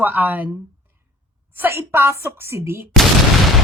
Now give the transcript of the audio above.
Sa ipasok si Dick.